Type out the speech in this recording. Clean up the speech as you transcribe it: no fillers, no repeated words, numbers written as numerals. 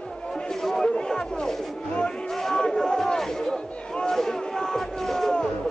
¡Boliviano! ¡Boliviano! ¡Boliviano!